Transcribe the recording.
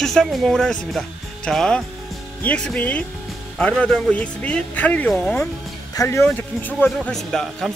7300으로 하였습니다. 자, EXB 아르마도랑고 EXB 탈리온 제품 출고하도록 하겠습니다.